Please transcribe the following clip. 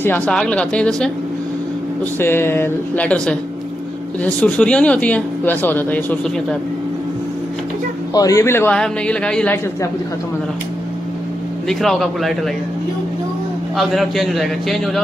यहाँ से आग लगाते हैं इधर से, उससे लाइटर से, तो जैसे सुरसुरियाँ नहीं होती हैं वैसा हो जाता है ये सुरसुरियाँ टाइप। और ये भी लगवाया है हमने, ये लगाया, ये लाइट चलती है, आपको दिखाता हूँ मैं ज़रा, दिख रहा होगा आपको लाइट लगाई है। अब जरा चेंज हो जाएगा, चेंज हो जाओ।